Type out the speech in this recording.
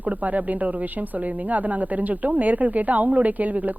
கொடுப்பாரு அப்படின்ற ஒரு விஷயம் சொல்லியிருந்தீங்க. அதை நாங்க தெரிஞ்சுக்கிட்டோம். நேர்கள் கேட்டு அவங்களுடைய கேள்விகளுக்கு.